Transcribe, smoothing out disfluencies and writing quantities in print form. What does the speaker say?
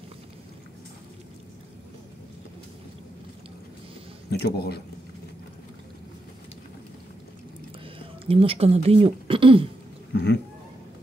На что похоже? Немножко на дыню. Угу.